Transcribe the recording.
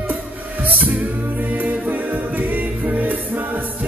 Soon it will be Christmas.